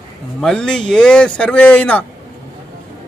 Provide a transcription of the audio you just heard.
మళ్ళీ ఏ సర్వే అయినా.